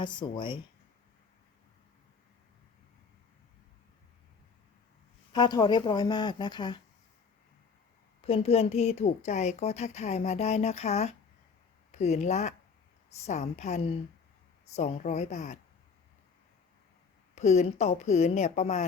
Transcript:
สวย ผ้าทอเรียบร้อยมากนะคะ เพื่อนๆที่ถูกใจก็ทักทายมาได้นะคะ ผืนละ 3,200 บาท ผืนต่อผืนเนี่ยประมาณ